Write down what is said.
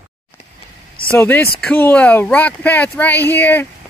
So this cool rock path right here,